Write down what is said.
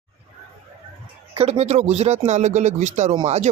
ખેડૂત મિત્રો, ગુજરાતના અલગ અલગ વિસ્તારોમાં આજે